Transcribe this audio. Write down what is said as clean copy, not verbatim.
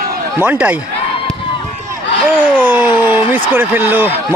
মনটাই ও মিস করে ফেললো।